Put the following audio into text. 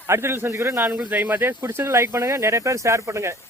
அடுத்த சந்திக்கிறேன். நான் உங்களுக்கு ஜெய்மாதே. பிடிச்சது லைக் பண்ணுங்க, நிறைய பேர் ஷேர் பண்ணுங்க.